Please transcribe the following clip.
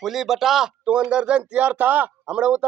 ફૂલી બટા, તું અંદર જઈને તૈયાર થા, હમણાં હું.